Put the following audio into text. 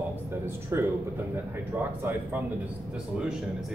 That is true, but then that hydroxide from the dissolution is